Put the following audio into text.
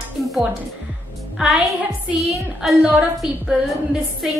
important. I have seen a lot of people missing